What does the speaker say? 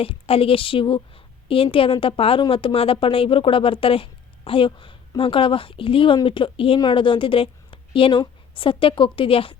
ಅಲ್ಲಿಗೆ ಶಿವು ಹೆಂಡ್ತಿಯಾದಂಥ ಪಾರು ಮತ್ತು ಮಾದಪ್ಪಣ್ಣ ಇಬ್ಬರು ಕೂಡ ಬರ್ತಾರೆ. ಅಯ್ಯೋ ಮಂಗಳವ್ವ ಇಲ್ಲಿಗೆ ಬಂದ್ಬಿಟ್ಲು, ಏನು ಮಾಡೋದು ಅಂತಿದ್ರೆ, ಏನು ಸತ್ಯಕ್ಕೆ ಹೋಗ್ತಿದ್ಯಾ?